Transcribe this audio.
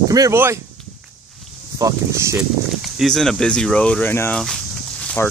Come here, boy. Fucking shit. He's in a busy road right now.